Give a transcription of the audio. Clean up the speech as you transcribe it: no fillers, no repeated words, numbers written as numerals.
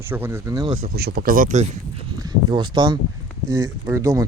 Нічого не змінилося, хочу показати його стан і повідомити.